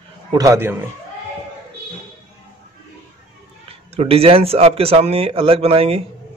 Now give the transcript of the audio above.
उठा दी हमने। तो डिजाइन्स आपके सामने अलग बनाएंगे।